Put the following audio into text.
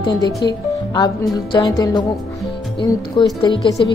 हैं। देखिए, आप चाहें तो इन लोगों इनको इस तरीके से भी।